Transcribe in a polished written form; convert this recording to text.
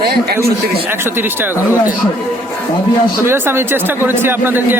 130 টাকা করে। ওকে, তো ভিউয়ার্স, আমি চেষ্টা করেছি আপনাদেরকে।